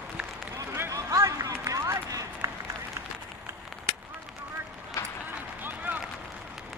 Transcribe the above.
Ajde, ajde!